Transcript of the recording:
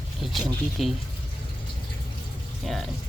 HMPK. Yan.